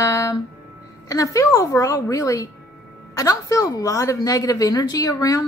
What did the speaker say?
And I feel overall really, I don't feel a lot of negative energy around.